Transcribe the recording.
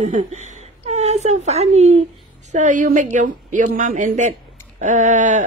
Ah, so funny. So you make your mom and dad.